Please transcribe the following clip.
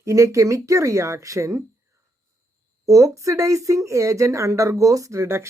In a chemical reaction, oxidizing agent undergoes reduction.